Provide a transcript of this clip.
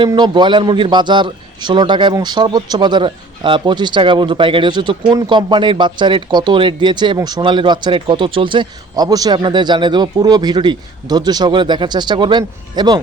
নিম্ন ব্রয়লার মুরগির বাজার 16 টাকা এবং সর্বোচ্চ বাজার 25 টাকা পর্যন্ত পাইকারি হচ্ছে। তো কোন কোম্পানির বাচ্চা রেট কত রেট দিয়েছে এবং সোনালির বাচ্চা রেট কত চলছে অবশ্যই আপনাদের জানিয়ে দেবো। পুরো ভিডিওটি ধৈর্য সহকারে দেখার চেষ্টা করবেন এবং